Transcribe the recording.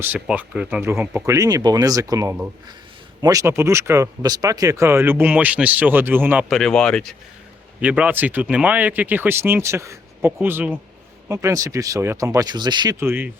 Пахкають на другому поколінні, бо вони зекономили. Мощна подушка безпеки, яка любу мощність цього двигуна переварить. Вібрацій тут немає, як в якихось німцях по кузову. Ну, в принципі, все. Я там бачу защиту і.